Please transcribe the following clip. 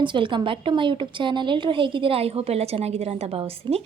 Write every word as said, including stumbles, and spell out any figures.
Welcome back to my YouTube channel. ಎಲ್ಲರೂ ಹೇಗಿದ್ದೀರಾ? I hope ಎಲ್ಲ ಚೆನ್ನಾಗಿದ್ದೀರಾ ಅಂತ ಭಾವಿಸ್ತೀನಿ.